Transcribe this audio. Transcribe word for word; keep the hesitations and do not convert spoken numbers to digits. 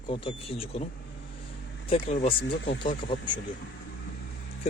Kontak ikinci konum. Tekrar bastığımızda kontağı kapatmış oluyor.